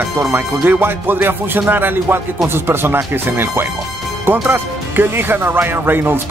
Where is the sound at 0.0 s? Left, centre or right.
Right.